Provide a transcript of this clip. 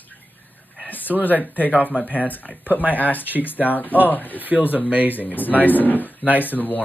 As soon as I take off my pants, I put my ass cheeks down. Oh, it feels amazing. It's nice and warm.